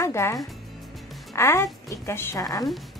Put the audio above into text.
At ikasyam.